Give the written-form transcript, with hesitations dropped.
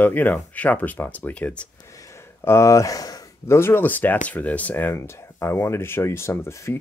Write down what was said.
So, you know, shop responsibly, kids. Those are all the stats for this, and I wanted to show you some of the features.